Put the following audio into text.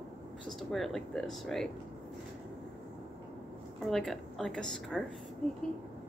I'm supposed to wear it like this, right? Or like a scarf, maybe?